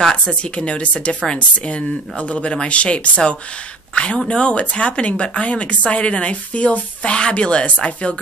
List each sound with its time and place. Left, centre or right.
0.1 s a woman's voice: left